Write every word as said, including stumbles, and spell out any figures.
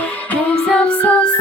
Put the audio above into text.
Де взявся.